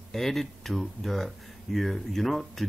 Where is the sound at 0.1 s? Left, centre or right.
Centre.